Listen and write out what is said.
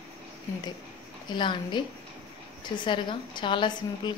అంతే. ఇలా అండి, చూసారుగా, చాలా సింపుల్గా.